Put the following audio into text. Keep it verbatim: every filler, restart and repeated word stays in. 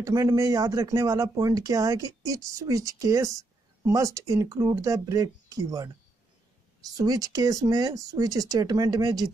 Statement में याद रखने वाला पॉइंट क्या है कि each switch case must include the break keyword. Switch case में, स्विच स्टेटमेंट में।